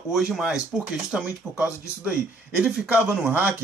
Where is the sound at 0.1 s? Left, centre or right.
Centre.